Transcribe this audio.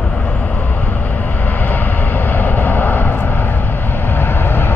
(no speech)